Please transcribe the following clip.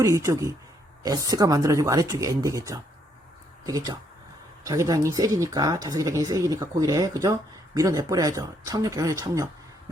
이쪽이 S가 만들어지고 아래쪽이 N 되겠죠. 되겠죠. 자기장이 세지니까, 자기장이 세지니까 코일에, 그죠? 밀어내버려야죠. 척력작용이죠, 척력.